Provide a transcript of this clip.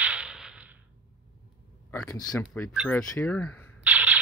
I can simply press here.